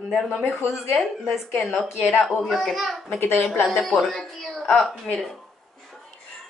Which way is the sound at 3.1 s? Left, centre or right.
Left.